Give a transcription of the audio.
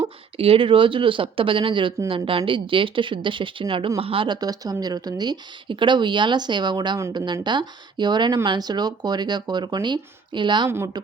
7 రోజులు సప్తభజన జరుగుతుందంట అండి. జ్యేష్ఠ శుద్ధ షష్ఠి నాడు మహారథోత్సవం జరుగుతుంది. ఇక్కడ ఉయ్యాల సేవ కూడా ఉంటుందంట. ఎవరైనా మనసులో కోరిక కోరుకొని ఇలా.